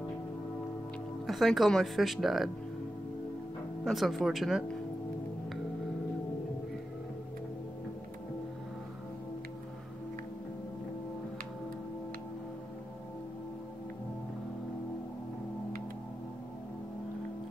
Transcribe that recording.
I think all my fish died. That's unfortunate.